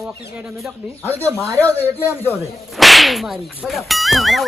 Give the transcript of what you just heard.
Okay કેડે મેં ડોકની. હવે તે માર્યો છે એટલે એમ છો છે. મારી. બધા મારા.